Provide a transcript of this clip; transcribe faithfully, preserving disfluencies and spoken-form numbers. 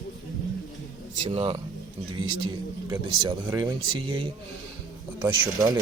Ціна двісті п'ятдесят гривень цієї, а та, що далі,